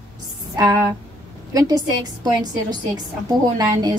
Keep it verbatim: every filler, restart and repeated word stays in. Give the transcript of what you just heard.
Uh, twenty-six point zero six. Ang puhunan is